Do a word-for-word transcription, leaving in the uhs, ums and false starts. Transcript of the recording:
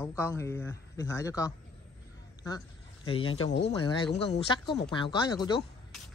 Con thì liên hệ cho con. Đó. Thì dàn cho ngủ mà đây cũng có ngũ sắc, có một màu có nha cô chú.